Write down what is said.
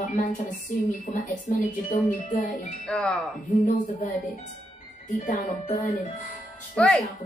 Man trying to sue me for my ex-manager done me dirty. Oh. And who knows the verdict? Deep down I'm burning. Stressed out.